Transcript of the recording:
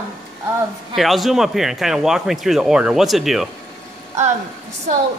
Here, I'll zoom up here and kind of walk me through the order. What's it do? So